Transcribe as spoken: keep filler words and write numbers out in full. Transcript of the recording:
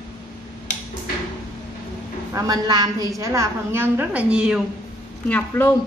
Và mình làm thì sẽ là phần nhân rất là nhiều, ngập luôn.